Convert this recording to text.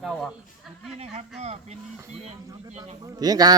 เมื่อกี้นะครับก็เป็นดีเจ ตีลังกา